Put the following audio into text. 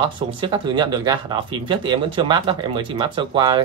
Súng xiếc các thứ nhận được nha. Đó, phím viết thì em vẫn chưa map đâu, em mới chỉ map sơ qua.